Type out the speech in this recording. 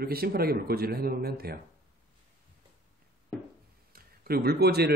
이렇게 심플하게 물꽂이를 해놓으면 돼요. 그리고 물꽂이를